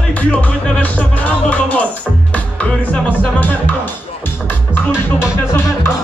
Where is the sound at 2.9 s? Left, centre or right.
Left.